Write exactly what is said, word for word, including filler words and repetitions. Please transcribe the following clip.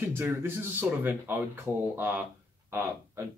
Can do this is a sort of an I would call uh, uh, an